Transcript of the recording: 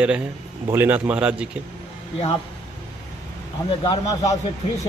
रहे हैं भोलेनाथ महाराज जी के। यहाँ हम 11वां साल से फ्री।